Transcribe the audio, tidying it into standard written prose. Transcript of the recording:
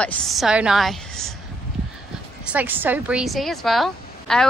It's so nice. It's like so breezy as well. Oh,